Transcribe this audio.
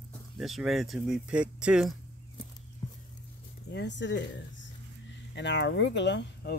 This is ready to be picked too. Yes, it is. And our arugula over